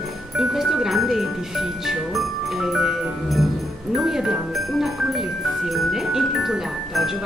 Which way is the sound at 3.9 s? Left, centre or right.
Centre.